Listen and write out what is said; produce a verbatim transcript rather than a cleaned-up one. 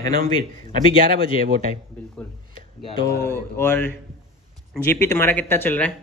है ना ओमवीर? अभी ग्यारह बजे है वो टाइम। बिल्कुल। तो और जीपी तुम्हारा कितना चल रहा है?